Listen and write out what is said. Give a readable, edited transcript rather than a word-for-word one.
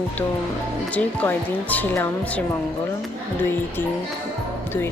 তো যে কয়দিন ছিলাম শ্রীমঙ্গল, 2 দিন 2।